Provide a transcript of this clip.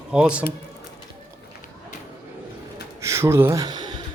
Asım. Şurada.